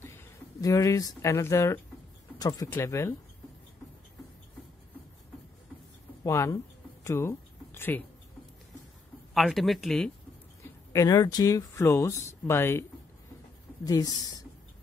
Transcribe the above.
There is another trophic level, 1, 2, 3. Ultimately, energy flows by this.